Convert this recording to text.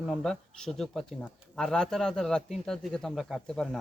আমরা সুযোগ পাচ্ছি না। আর রাতের আধার রাত 3টার দিকে তো আমরা কাটতে পারি না।